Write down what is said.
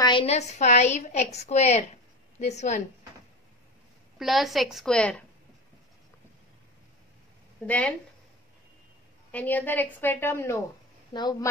Minus 5x square, this one, plus x square. Then any other x square term? No. Now.